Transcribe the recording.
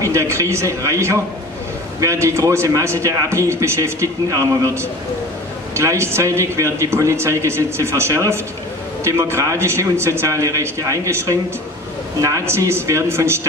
In der Krise reicher, während die große Masse der abhängig Beschäftigten ärmer wird. Gleichzeitig werden die Polizeigesetze verschärft, demokratische und soziale Rechte eingeschränkt, Nazis werden von